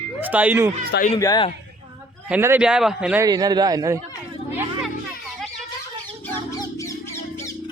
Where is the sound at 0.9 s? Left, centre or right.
Left.